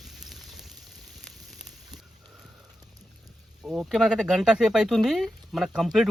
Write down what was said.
Okay, మనకైతే గంట సేపు అవుతుంది, మనకు కంప్లీట్.